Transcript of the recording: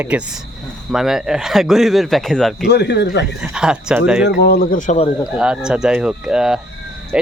Package মানে গরিবের package আর কি। গরিবের প্যাকেজ। আচ্ছা, যাই হোক। বড় লোকের সবারই প্যাকেজ। আচ্ছা, যাই হোক।